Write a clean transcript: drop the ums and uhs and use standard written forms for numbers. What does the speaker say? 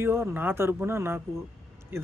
నా తరపున నాకు.